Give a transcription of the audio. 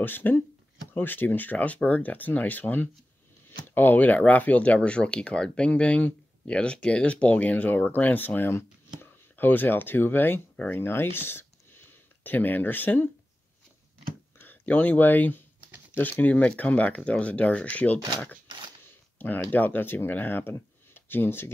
Grossman. Oh, Steven Strasburg. That's a nice one. Oh, look at that. Rafael Devers rookie card. Bing, bing. Yeah, this ball game's over. Grand Slam. Jose Altuve. Very nice. Tim Anderson. The only way this can even make a comeback if that was a Desert Shield pack. And I doubt that's even going to happen. Gene